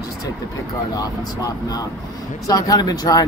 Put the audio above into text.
Just take the pickguard off and swap them out. So I've kind of been trying